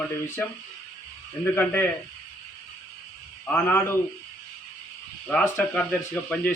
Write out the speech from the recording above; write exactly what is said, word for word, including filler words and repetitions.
విషయం. ఎందుకంటే ఆనాడు రాష్ట్ర కార్యదర్శిగా పనిచేసి.